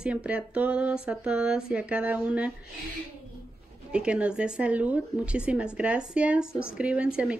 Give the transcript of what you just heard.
Siempre a todos, a todas y a cada una. Y que nos dé salud. Muchísimas gracias. Suscríbanse a mi